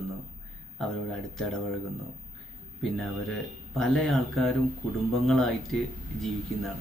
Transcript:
അവരോട് അടുത്തിടപഴകുന്നു. പിന്നെ അവർ പല ആൾക്കാരും കുടുംബങ്ങളായിട്ട് ജീവിക്കുന്നതാണ്.